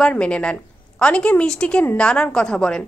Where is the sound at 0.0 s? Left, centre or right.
Centre.